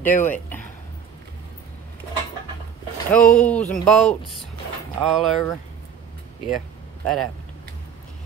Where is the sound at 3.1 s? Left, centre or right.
Centre.